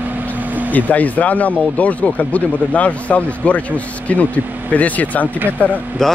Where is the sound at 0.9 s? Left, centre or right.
Left.